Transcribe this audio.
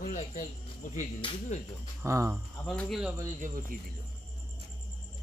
একটা বসিয়ে দিল, বুঝতে পেরেছো? হ্যাঁ। আবার গেল, আবার এটা বসিয়ে দিল।